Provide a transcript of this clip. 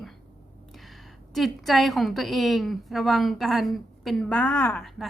จิตใจของตัวเองระวังการเป็นบ้านะ